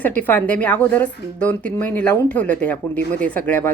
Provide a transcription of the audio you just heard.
साठी फांद्या मी अगोदरच 2-3 महिने लावून ठेवल्या होत्या ह्या कुंडीमध्ये सगळ्या.